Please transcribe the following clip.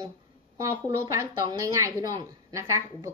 ห่อคุโรพางตองง่ายๆ พี่น้องนะคะ อุป